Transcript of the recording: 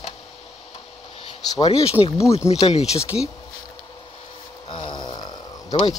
Скворечник будет металлический. Давайте.